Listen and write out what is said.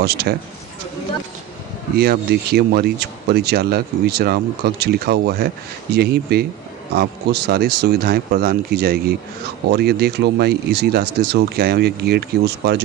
Cost है। ये आप देखिए, मरीज परिचालक विश्राम कक्ष लिखा हुआ है। यहीं पे आपको सारी सुविधाएं प्रदान की जाएगी। और ये देख लो, मैं इसी रास्ते से होके आया हूँ। ये गेट के उस पार।